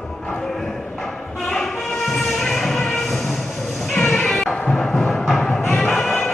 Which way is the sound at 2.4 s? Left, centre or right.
Centre.